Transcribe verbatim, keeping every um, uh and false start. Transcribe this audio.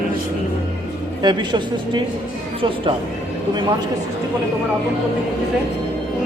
হে বিশ্ব সৃষ্টি স্রষ্টা, তুমি মানুষকে সৃষ্টি করলে তোমার আপন প্রতিমূর্তিতে।